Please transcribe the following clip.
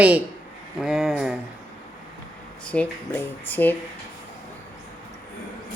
รก เช็คเบรกเช็ค